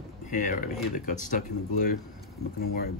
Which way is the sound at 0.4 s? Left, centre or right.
Left.